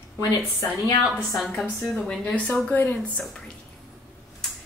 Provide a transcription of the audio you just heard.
When it's sunny out, the sun comes through the window so good and it's so pretty.